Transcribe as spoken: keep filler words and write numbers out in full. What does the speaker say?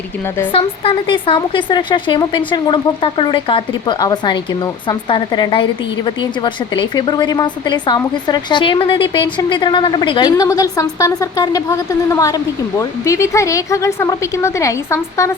സംസ്ഥാനത്തെ സാമൂഹ്യ സുരക്ഷാ ക്ഷേമ പെൻഷൻ ഗുണഭോക്താക്കളുടെ കാത്തിരിപ്പ് അവസാനിക്കുന്നു. സംസ്ഥാനത്ത് രണ്ടായിരത്തി ഇരുപത്തിയഞ്ച് വർഷത്തിലെ ഫെബ്രുവരി മാസത്തിലെ സാമൂഹ്യ സുരക്ഷാ ക്ഷേമനിധി പെൻഷൻ വിതരണ നടപടികൾ ഇന്നു മുതൽ സംസ്ഥാന സർക്കാരിന്റെ ഭാഗത്തു നിന്നും ആരംഭിക്കുമ്പോൾ, വിവിധ രേഖകൾ സമർപ്പിക്കുന്നതിനായി സംസ്ഥാന.